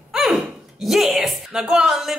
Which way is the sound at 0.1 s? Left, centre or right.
Centre.